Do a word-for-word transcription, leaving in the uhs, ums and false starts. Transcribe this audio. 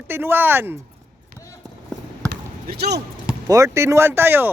fourteen one. Diretso. fourteen one tayo.